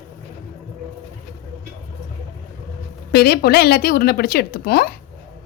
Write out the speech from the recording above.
இப்போ இதே போல் எல்லாத்தையும் உருண்டை பிடிச்சி எடுத்துப்போம்.